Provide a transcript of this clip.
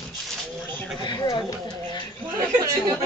What are you doing?